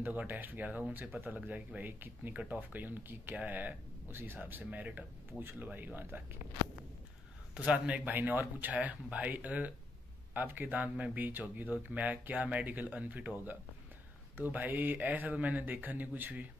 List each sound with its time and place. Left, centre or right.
0.3 s speech: right
4.1 s speech: right
5.4 s speech: right
5.7 s speech: right
7.5 s speech: right